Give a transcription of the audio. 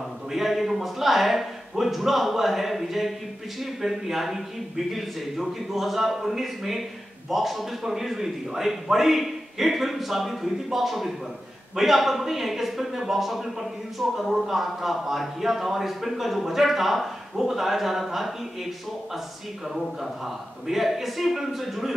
तो भैया ये जो मसला है वो जुड़ा हुआ है विजय की पिछली फिल्म यानी कि बिगिल से, जो कि 2019 में बॉक्स ऑफिस पर रिलीज हुई थी और एक बड़ी हिट फिल्म साबित हुई थी बॉक्स ऑफिस पर। भैया आपको पता ही है कि इस फिल्म ने बॉक्स ऑफिस पर 300 करोड़ का आंकड़ा पार किया था और इस फिल्म का जो बजट था वो बताया जा रहा था कि 180 करोड़ का था। तो भैया इसी फिल्म से जुड़ी